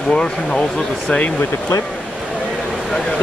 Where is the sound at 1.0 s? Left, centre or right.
Left.